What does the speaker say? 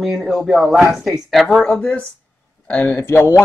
Mean it'll be our last case ever of this. And if y'all want.